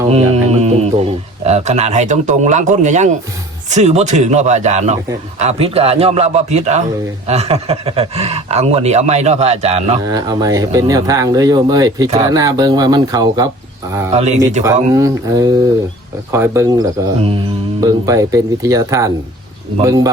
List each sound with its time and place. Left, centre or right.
0.1 s speech: right
14.6 s speech: centre